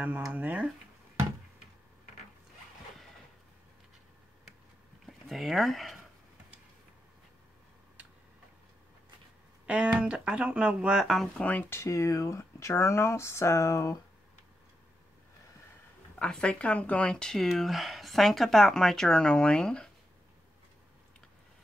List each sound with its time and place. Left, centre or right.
0.3 s speech: right
5.0 s speech: centre
9.7 s speech: centre
11.4 s speech: centre
11.7 s speech: left
16.2 s speech: centre
17.4 s speech: centre